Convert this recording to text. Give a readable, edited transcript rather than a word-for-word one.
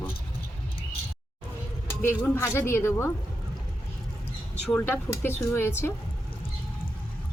বেগুন ভাজা দিয়ে দেবো। ঝোলটা ফুটতে শুরু হয়েছে।